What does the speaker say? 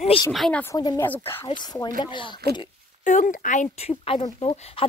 Nicht meiner Freundin, mehr so Karls Freundin. Und irgendein Typ, I don't know, hat